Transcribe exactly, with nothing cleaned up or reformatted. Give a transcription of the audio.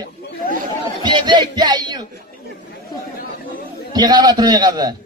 দিয়ে দে আইও। টাকা মাত্র এক হাজার।